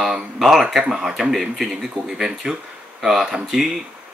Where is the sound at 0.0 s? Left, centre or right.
Centre.